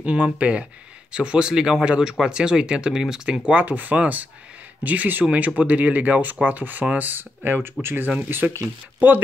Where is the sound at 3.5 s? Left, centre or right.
Right.